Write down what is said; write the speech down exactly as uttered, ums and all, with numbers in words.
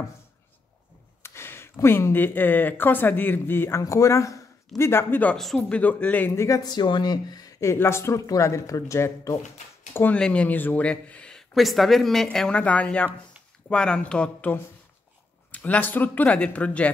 Quindi eh, cosa dirvi ancora? Vi, da, vi do subito le indicazioni e la struttura del progetto con le mie misure. Questa per me è una taglia quarantotto. La struttura del progetto.